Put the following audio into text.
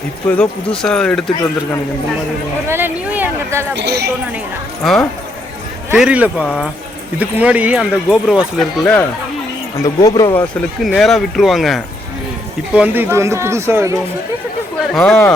இப்போ ஏதோ புதுசாக எடுத்துகிட்டு வந்திருக்கானுங்க இந்த மாதிரி. ஒருவேளை நியூ இயர்ங்கிறதால அப்படி இருக்கும்னு நினைக்கிறேன். ஆ, தெரியலப்பா. இதுக்கு முன்னாடி அந்த கோபுர வாசல் இருக்குல்ல, அந்த கோபுர வாசலுக்கு நேராக விட்டுருவாங்க. இப்போ வந்து இது வந்து புதுசாக ஏதோ. ஆ.